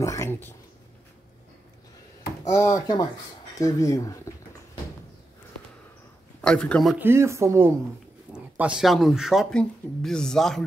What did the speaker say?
Heineken. Ah, o que mais? Teve... Aí ficamos aqui, fomos passear no shopping, bizarro.